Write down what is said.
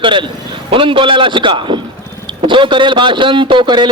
करेल. म्हणून बोलायला शिका. जो करेल भाषण तो करेल.